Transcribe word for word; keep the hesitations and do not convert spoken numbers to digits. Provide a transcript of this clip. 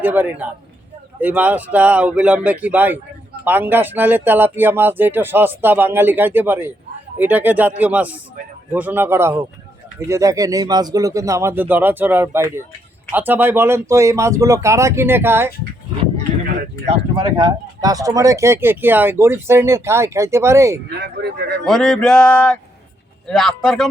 পারি না। এই মাছটা অবিলম্বে কি ভাই, পাঙ্গাস নালে তেলাপিয়া মাছ যেটা সস্তা বাঙালি খাইতে পারে, এটাকে জাতীয় মাছ ঘোষণা করা হোক। এই যে দেখেন, এই মাছগুলো কিন্তু আমাদের ধরাছড়ার বাইরে। আচ্ছা ভাই, বলেন তো এই মাছগুলো কারা কিনে খায়? কাস্টমারে খায়। কাস্টমারে খেয়ে কে কি হয়? গরিব শ্রেণীর খায়, খাইতে পারে? গরিবরা রাস্তার কাম।